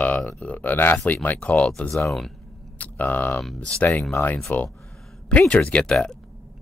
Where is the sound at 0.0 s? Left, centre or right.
Left.